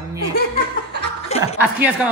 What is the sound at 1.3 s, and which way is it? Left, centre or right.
Chuckle, centre.